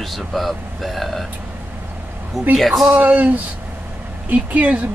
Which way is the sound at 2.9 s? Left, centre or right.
Right.